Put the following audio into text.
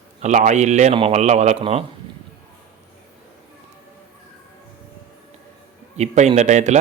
நல்லா ஆயிலே நம்ம நல்லா வதக்கணும். இப்போ இந்த டயத்தில்